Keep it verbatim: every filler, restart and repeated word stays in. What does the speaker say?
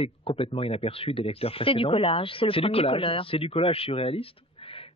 Complètement inaperçu des lecteurs précédents. C'est du collage, c'est le premier c'est du collage, colleur. C'est du collage surréaliste.